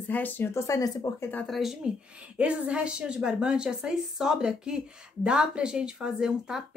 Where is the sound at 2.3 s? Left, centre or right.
Centre.